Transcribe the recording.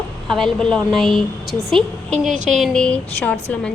అవైలబుల్లో ఉన్నాయి. చూసి ఎంజాయ్ చేయండి. షార్ట్స్లో మంచి.